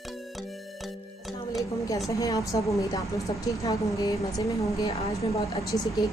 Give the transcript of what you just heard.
अस्सलाम वालेकुम, कैसे हैं आप सब? उम्मीद आप लोग सब ठीक ठाक होंगे, मज़े में होंगे। आज मैं बहुत अच्छी सी केक।